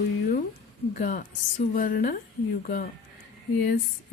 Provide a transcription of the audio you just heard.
ಯುಗ, ಸುವರ್ಣ ಯುಗ. ಎಸ್.